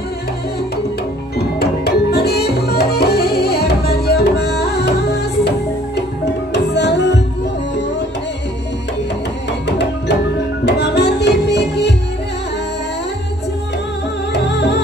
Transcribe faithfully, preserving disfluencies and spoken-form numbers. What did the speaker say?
Mani mani man yo mas salukune pamati pikiran.